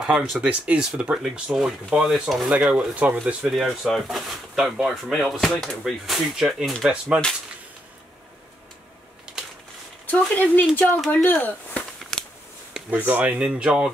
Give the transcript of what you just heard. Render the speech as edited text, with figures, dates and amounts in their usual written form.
Home, so this is for the Bricklink store. You can buy this on Lego at the time of this video, so don't buy it from me, obviously. It will be for future investment. Talking of Ninjago, look. We've got a Ninjago.